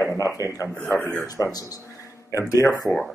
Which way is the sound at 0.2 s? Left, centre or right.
Right.